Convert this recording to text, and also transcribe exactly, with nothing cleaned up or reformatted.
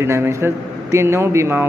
Dimensional तीनों बीमाओं।